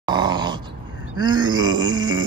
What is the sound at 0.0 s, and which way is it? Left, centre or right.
Dog, centre.